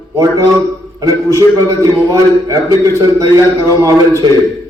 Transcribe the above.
Portal અને કૃષિ પ્રગતિ mobile application તૈયાર કરવામાં આવેલ છે.